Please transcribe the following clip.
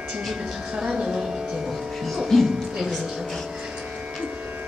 Чун любит Радхарани, она любит его. Ну, приблизительно так.